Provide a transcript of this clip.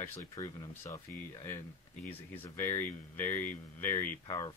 Actually proven himself. He's a very, very, very powerful.